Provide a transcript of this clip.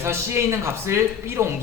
그래서 C에 있는 값을 B로.